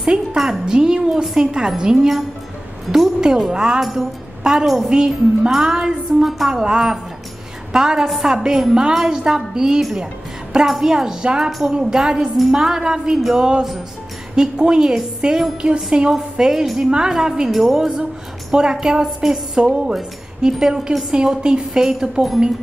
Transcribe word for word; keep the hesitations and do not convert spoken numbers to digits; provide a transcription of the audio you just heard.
Sentadinho ou sentadinha do teu lado para ouvir mais uma palavra, para saber mais da Bíblia, para viajar por lugares maravilhosos e conhecer o que o Senhor fez de maravilhoso por aquelas pessoas e pelo que o Senhor tem feito por mim.